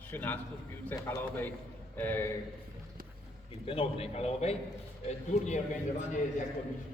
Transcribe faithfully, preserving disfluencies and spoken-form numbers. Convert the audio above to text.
trzynastu w piłce halowej, e, piłce nożnej halowej. E, Turniej organizowany jest jako